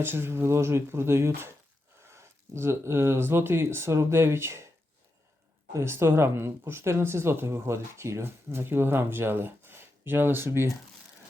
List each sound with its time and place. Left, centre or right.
0.0 s speech: right
5.7 s speech: right